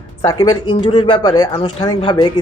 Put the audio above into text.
সাকিবের ইনজুরির ব্যাপারে আনুষ্ঠানিকভাবে।